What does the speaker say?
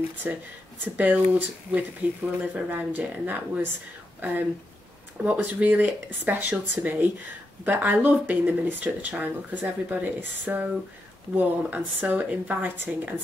To build with the people who live around it, and that was what was really special to me. But I love being the minister at the Triangle because everybody is so warm and so inviting and